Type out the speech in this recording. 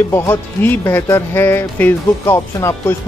बहुत ही बेहतर है। फेसबुक का ऑप्शन आपको इसमें।